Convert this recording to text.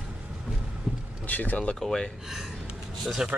And she's gonna look away. This is her first.